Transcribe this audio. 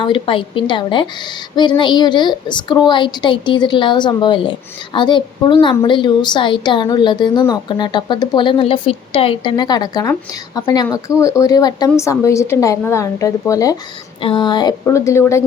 ആ ഒരു പൈപ്പിന്റെ അവിടെ വരുന്ന ഈ ഒരു സ്ക്രൂ ആയിട്ട് ടൈറ്റ് ചെയ്തിട്ടുള്ള ആ ഒരു സംഭവമല്ലേ, അത് എപ്പോഴും നമ്മൾ ലൂസായിട്ടാണ് ഉള്ളതെന്ന് നോക്കണം കേട്ടോ. അപ്പോൾ അതുപോലെ നല്ല ഫിറ്റായിട്ട് തന്നെ കിടക്കണം. അപ്പോൾ ഞങ്ങൾക്ക് ഒരു വട്ടം സംഭവിച്ചിട്ടുണ്ടായിരുന്നതാണ് കേട്ടോ ഇതുപോലെ. എപ്പോഴും ഇതിലൂടെ.